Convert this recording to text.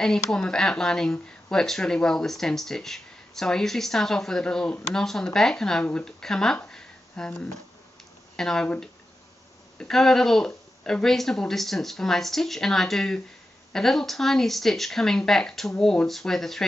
Any form of outlining works really well with Stemstitch. So I usually start off with a little knot on the back, and I would come up and I would go a reasonable distance for my stitch, and I do a little tiny stitch coming back towards where the thread